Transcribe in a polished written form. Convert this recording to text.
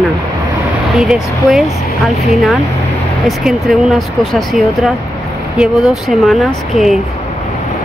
Y después, al final, es que entre unas cosas y otras, llevo 2 semanas que